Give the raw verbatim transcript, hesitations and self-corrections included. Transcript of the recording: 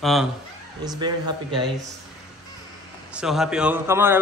Uh, he's very happy, guys. So happy. Oh, come on.